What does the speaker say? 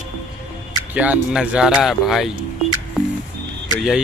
क्या नज़ारा है भाई। तो यही।